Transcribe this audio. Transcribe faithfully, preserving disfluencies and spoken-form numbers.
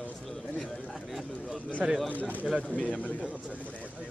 సరే, ఎలా? మీ ఎమ్మెల్యే గారు ఒకసారి.